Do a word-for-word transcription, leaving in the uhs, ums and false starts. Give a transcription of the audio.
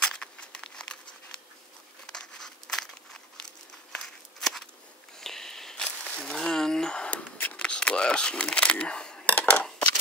And then this last one here.